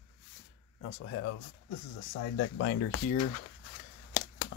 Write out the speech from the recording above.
I also have, this is a side deck binder here.